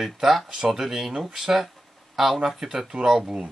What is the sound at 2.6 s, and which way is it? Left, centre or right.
Speech, centre.